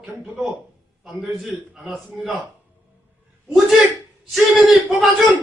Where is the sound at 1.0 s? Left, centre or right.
Centre.